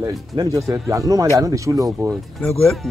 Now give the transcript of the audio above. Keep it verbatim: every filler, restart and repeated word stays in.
Let, let me just help you. Normally, I no dey show love, but Na go help.